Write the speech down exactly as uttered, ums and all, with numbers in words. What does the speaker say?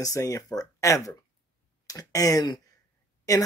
Saying forever. And in